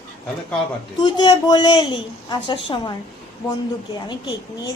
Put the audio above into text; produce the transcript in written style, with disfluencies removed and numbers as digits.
তাহলে কার বার্থডে? তুই তো বলে এলি আসার সময় বন্ধুকে, আমি কেক নিয়ে।